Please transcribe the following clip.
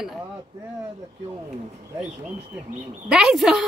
Até daqui a uns 10 anos termina. 10 anos?